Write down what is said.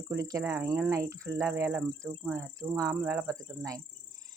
குளிக்கலை. அவங்களும் நைட்டு ஃபுல்லாக வேலை, தூங்காமல் வேலை பார்த்துக்கிட்டு இருந்தாங்க.